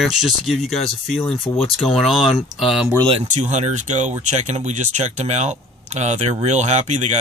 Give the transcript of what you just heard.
Just to give you guys a feeling for what's going on, we're letting two hunters go. We're checking them. We just checked them out. They're real happy. They got